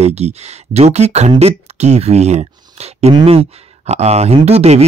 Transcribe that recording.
जो कि खंडित की हुई हैं। इनमें हिंदू देवी।